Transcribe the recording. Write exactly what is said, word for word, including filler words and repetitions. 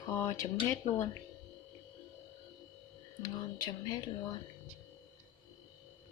Kho chấm hết luôn. Ngon chấm hết luôn.